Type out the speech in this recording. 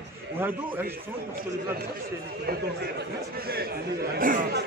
وهادو علاش جبتهم؟ Parce que les Black Box c'est l'équipe de danse اللي عندها.